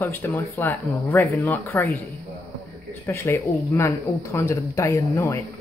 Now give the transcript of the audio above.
Close to my flat and revving like crazy, especially at all times of the day and night.